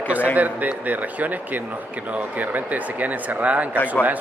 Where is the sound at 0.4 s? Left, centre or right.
Right.